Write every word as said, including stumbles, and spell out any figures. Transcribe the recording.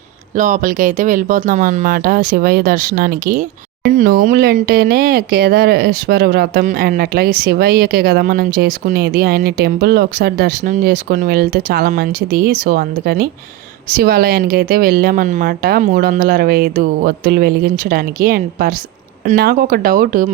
లోపలికి అయితే వెళ్ళిపోతున్నాం అనమాట శివయ్య దర్శనానికి. అండ్ నోములు అంటేనే కేదారేశ్వర వ్రతం అండ్ అట్లాగే శివయ్యకే కదా మనం చేసుకునేది. ఆయన టెంపుల్లో ఒకసారి దర్శనం చేసుకొని వెళ్తే చాలా మంచిది. సో అందుకని శివాలయానికి అయితే వెళ్ళామన్నమాట మూడు వందల అరవై ఐదు ఒత్తులు వెలిగించడానికి. అండ్ పర్స్ నాకు ఒక డౌట్.